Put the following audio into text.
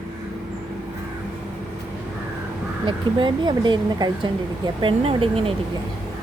Lucky baby അവിടെ ഇരുന്ന് കഴിച്ചുകൊണ്ടിരിക്കുക, പെണ്ണ് അവിടെ ഇങ്ങനെ ഇരിക്കുക.